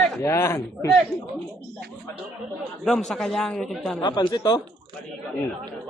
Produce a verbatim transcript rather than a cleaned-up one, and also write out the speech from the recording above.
Yan. Dom sa kanyang YouTube channel. Ah, pansit oh. Mm.